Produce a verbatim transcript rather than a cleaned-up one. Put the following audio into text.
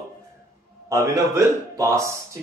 Abhinav will pass.